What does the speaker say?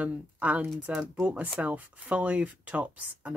And bought myself 5 tops and